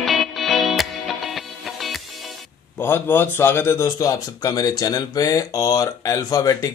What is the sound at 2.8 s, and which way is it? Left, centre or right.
A man's voice, left.